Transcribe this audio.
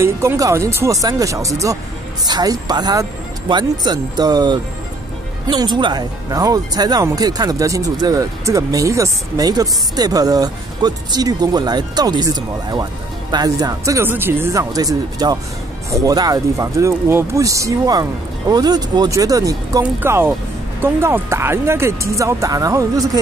公告已经出了3个小时之后，才把它完整的弄出来，然后才让我们可以看得比较清楚，这个每一个 step 的纪律滚滚来到底是怎么来玩的，大概是这样。这个是其实是让我这次比较火大的地方，就是我不希望，我觉得你公告打应该可以提早打，然后你就是可以。